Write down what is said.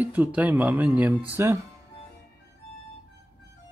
I tutaj mamy Niemcy.